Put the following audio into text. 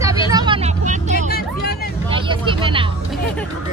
Vino Guanajuato. ¿Qué canciones? Ahí es Jimena.